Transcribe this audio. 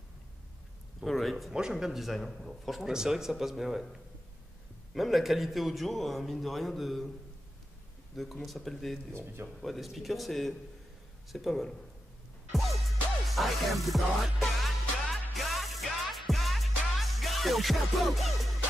Donc, moi j'aime bien le design, hein. Franchement, j'aime Ouais, c'est vrai que ça passe bien, ouais. Même la qualité audio, mine de rien, de comment ça s'appelle des speakers. Ouais, des speakers, c'est pas mal. I am the God. El Chapo.